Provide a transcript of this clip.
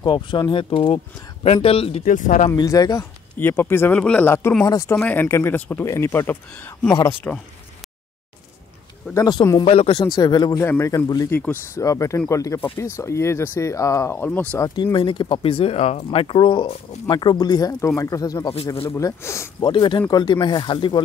Option है, तो parental details सारा मिल जाएगा। ये पपीज़ अवेलेबल है लातूर महाराष्ट्र में and can be transport to any part of Maharashtra. Then दोस्तों मुंबई लोकेशन से अवेलेबल है अमेरिकन बुली की कुछ बेहतरीन क्वालिटी के पपीज़। ये जैसे ऑलमोस्ट 3 महीने की पपीज़ है, माइक्रो बुली है, तो माइक्रो साइज में पपीज़ अवेलेबल है। बहुत ही बेहतरीन क्वालिटी में है, हेल्दी।